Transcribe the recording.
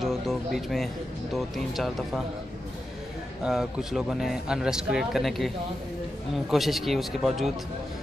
जो दो बीच में दो तीन चार दफ़ा कुछ लोगों ने अनरेस्ट क्रिएट करने की कोशिश की, उसके बावजूद।